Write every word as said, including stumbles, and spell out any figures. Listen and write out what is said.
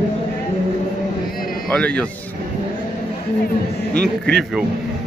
Olha isso. Incrível.